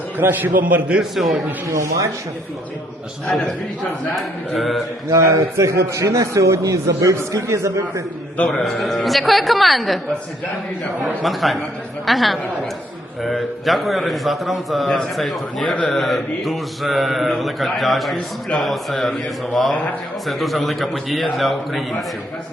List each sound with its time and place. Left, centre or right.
0.2 s a man's voice: right
1.1 s mantra: centre
1.6 s a man's voice: right
4.1 s mantra: centre
5.1 s a man's voice: right
7.2 s a man's voice: right
8.6 s mantra: centre
11.2 s mantra: centre